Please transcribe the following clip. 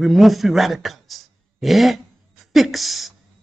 Remove free radicals. Yeah? Fix.